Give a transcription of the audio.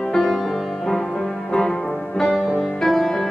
(no speech)